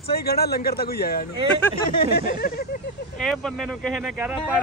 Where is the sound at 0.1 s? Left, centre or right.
Left.